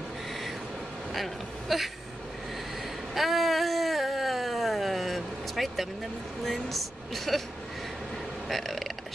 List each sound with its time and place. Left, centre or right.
0.3 s train: centre
1.1 s speech: centre
3.2 s a sound: centre
6.4 s a woman's voice: centre
8.5 s burping: centre